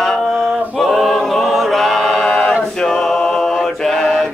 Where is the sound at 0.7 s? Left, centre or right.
Centre.